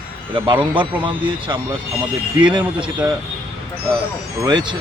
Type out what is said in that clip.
এটা বারংবার প্রমাণ দিয়েছে, আমরা আমাদের ডিএনএর মধ্যে সেটা রয়েছে।